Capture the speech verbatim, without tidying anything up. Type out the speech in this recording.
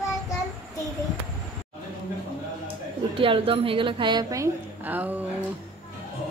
ରୁଟି ଆଳୁଦମ ହେଇଗଲା ଖାଇବା ପାଇଁ ଆଉ।